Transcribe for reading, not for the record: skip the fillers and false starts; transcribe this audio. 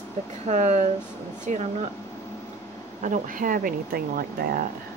Because, see, I don't have anything like that.